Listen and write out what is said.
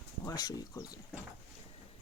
Вашої кози.